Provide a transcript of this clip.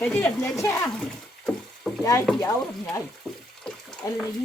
Ne bilebileceğim. Yaydı yavrum yaydı. Elini.